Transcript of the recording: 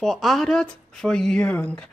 For adults, for young.